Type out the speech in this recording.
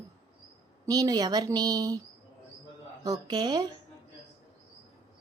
నేను ఎవరిని? ఓకే.